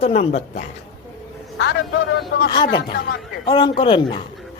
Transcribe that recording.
নাম্বারটা। আরে তোর দাদা ওরম করেন না।